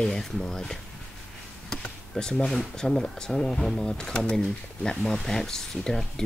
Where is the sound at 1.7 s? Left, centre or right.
Centre.